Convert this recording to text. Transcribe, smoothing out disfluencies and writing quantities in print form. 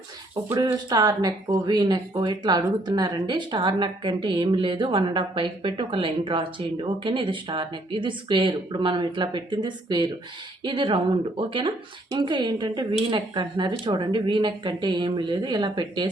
ఇప్పుడు star neck, V neck ఇట్లా అడుగుతున్నారండి. స్టార్ నెక్ అంటే ఏమి లేదు, 1.5 పైకి పెట్టి ఒక లైన్ డ్రా చేయండి, ఓకేనా? ఇది స్టార్ నెక్, ఇది స్క్వేర్. ఇప్పుడు మనం ఇట్లా పెట్టింది స్క్వేర్, ఇది రౌండ్, ఓకేనా? ఇంకా ఏంటంటే వీ నెక్ అంటున్నారు చూడండి. వీ నెక్ అంటే ఏమీ లేదు, ఇలా పెట్టేసి.